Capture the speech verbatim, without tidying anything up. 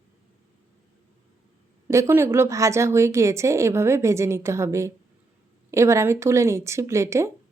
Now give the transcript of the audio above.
দেখুন, এগুলো ভাজা হয়ে গিয়েছে, এভাবে ভেজে নিতে হবে। এবার আমি তুলে নিচ্ছি প্লেটে।